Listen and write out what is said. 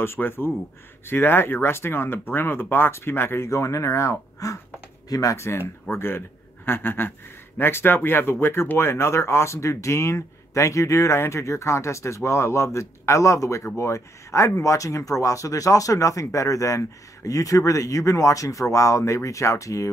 With. Ooh, see that? You're resting on the brim of the box. PMAC, are you going in or out? PMAC's in. We're good. Next up, we have the Wicker Boy, another awesome dude, Dean. Thank you, dude. I entered your contest as well. I love the Wicker Boy. I've been watching him for a while. So there's also nothing better than a YouTuber that you've been watching for a while and they reach out to you.